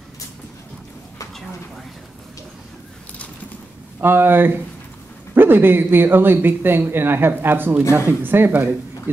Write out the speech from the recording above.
Really, the only big thing, and I have absolutely nothing to say about it,